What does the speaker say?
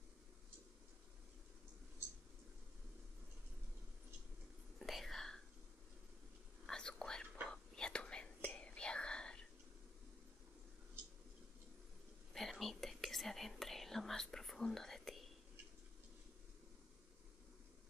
Deja a su cuerpo y a tu mente viajar. Permite que se adentre en lo más profundo de ti.